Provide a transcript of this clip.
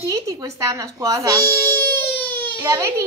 Usciti quest'anno a scuola? Sì! E avete